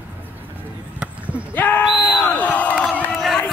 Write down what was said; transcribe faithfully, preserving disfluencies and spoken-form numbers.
Yeah!